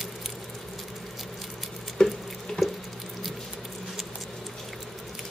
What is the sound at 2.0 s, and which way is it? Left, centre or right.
Drip, centre.